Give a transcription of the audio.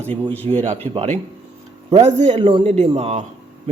စေဖို့ရည်ရွယ်တာဖြစ်ပါတယ်။ Brexit အလွန်နှစ်တွေမှာ